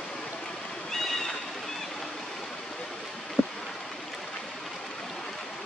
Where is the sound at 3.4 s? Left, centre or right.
Left.